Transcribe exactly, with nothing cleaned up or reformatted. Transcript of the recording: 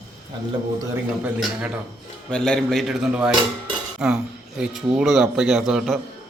നല്ല പോത്തുകറിയും കപ്പയും തിന്നാം കേട്ടോ. അപ്പോൾ എല്ലാവരും പ്ലേറ്റ് എടുത്തുകൊണ്ട് വായോ. ആ, ഈ ചൂട് കപ്പയ്ക്കകത്തോട്ട്.